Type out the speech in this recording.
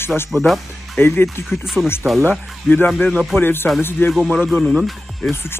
Karşılaşmada elde ettiği kötü sonuçlarla birdenbire Napoli efsanesi Diego Maradona'nın suçlu